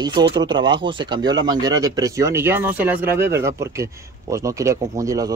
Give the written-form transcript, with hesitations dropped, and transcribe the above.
Hizo otro trabajo, se cambió la manguera de presión y ya no se las grabé, ¿verdad? Porque pues no quería confundir las dos.